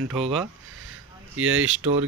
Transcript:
होगा। यह स्टोर।